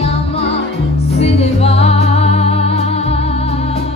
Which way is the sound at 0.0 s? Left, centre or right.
Centre.